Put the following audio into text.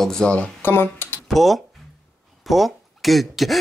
Zala. Come on. Paw. Paw. Good.